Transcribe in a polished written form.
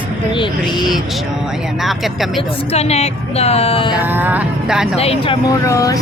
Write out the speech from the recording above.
Bridge. Bridge. Oh, ayan, naakyat kami Let's doon. connect The ano? the Intramuros.